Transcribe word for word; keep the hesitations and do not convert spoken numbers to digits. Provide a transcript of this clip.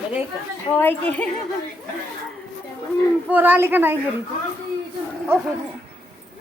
हो, आहे की. हम्म, पोरं आली का नाही घरी? ओहो.